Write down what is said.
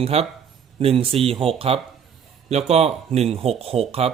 ครับ 146 ครับ แล้วก็ 166 ครับ